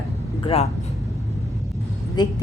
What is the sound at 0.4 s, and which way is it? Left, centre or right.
Speech, left.